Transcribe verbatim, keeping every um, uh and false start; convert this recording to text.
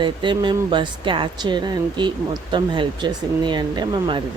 అయితే మేము bus catch చేయడానికి మొత్తం హెల్ప్ చేసింది అంటే మా మరిది.